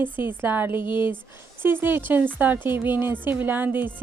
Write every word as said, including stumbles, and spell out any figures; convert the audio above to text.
Sizlerleyiz. Sizler için Star T V'nin sevilen dizisi.